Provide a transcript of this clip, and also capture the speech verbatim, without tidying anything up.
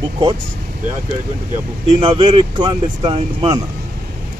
Courts They are actually going to Kiambu. In a very clandestine manner.